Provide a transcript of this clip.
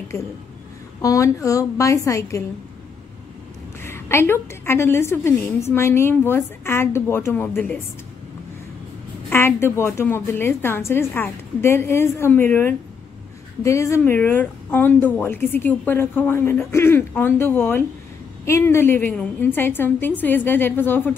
On a bicycle. I looked at a list of the names. My name was at the bottom of the list. At the bottom of the list, the answer is at. There is a mirror. There is a mirror on the wall. किसी के ऊपर रखा हुआ है on the wall in the living room, inside something. So yes guys, that was all for.